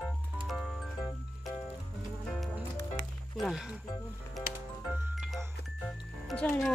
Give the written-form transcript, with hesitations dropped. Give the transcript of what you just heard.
Na. Unsa na?